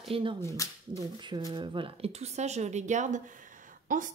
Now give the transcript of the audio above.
Énormément. Donc voilà. Et tout ça, je les garde en